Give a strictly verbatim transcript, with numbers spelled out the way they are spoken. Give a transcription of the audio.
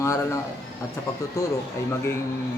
Pangangaral at sa pagtuturo ay maging.